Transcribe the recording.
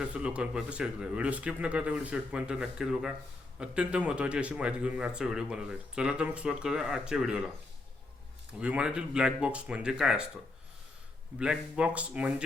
जास्त लोकांपर्यंत शेअर करा. व्हिडिओ स्किप न करता व्हिडिओ शेवटपर्यंत नक्कीच बघा. अत्यंत महत्त्वाची अशी माहिती घेऊन मी आजचा व्हिडिओ बनवत आहे. चला तर मग सुरुवात करूया आजच्या व्हिडिओला. विमानातील ब्लॅक बॉक्स म्हणजे काय असतं? ब्लॅक बॉक्स म्हणजे